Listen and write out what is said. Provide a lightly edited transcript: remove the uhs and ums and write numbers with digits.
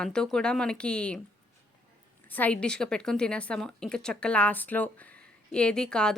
దాంతో కూడా మనకి సైడ్ డిష్గా పెట్టుకొని తినేస్తాము. ఇంకా చక్క లాస్ట్లో ఏది కాదు.